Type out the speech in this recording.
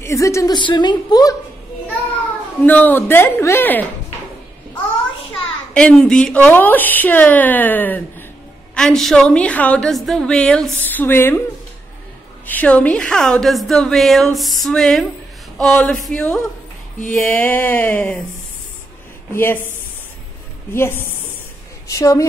Is it in the swimming pool? No. No. Then where? Ocean. In the ocean. And show me, how does the whale swim? Show me, how does the whale swim? All of you? Yes. Yes. Yes. Show me.